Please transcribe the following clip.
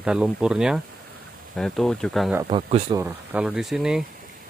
Ada lumpurnya. Nah, itu juga nggak bagus lur. Kalau di sini.